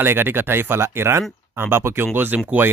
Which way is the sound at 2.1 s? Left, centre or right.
Right.